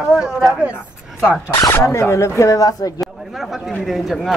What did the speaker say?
Urabizi. Saca. Kandi ibintu by'ibibazo. Arimo arafata ibirenge mwana.